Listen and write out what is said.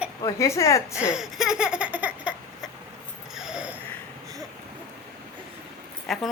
ও হেসে যাচ্ছে। এখন।